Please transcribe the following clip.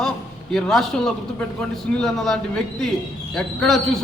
ఈ రాష్ట్రంలో గుర్తుపెట్టుకోండి, సునీల్ అన్న లాంటి వ్యక్తి ఎక్కడా చూసి.